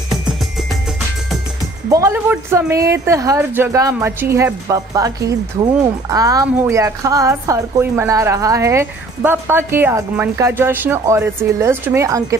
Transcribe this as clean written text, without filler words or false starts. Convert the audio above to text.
बॉलीवुड समेत हर जगह मची है बप्पा की धूम। आम हो या खास, हर कोई मना रहा है बप्पा के आगमन का जश्न। और इसी लिस्ट में अंकिता।